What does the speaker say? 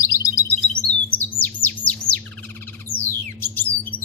(no speech)